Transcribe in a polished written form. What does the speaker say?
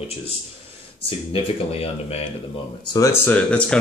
Which is significantly undermanned at the moment. So that's kind